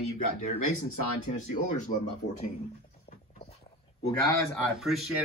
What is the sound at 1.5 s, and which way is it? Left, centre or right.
Speech, left.